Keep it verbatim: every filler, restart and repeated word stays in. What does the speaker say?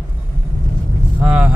हाँ।